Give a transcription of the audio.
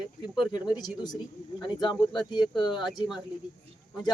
पिंपरखेडमध्येच ही दुसरी आणि जांबूतला ती एक आजी मारलेली. म्हणजे.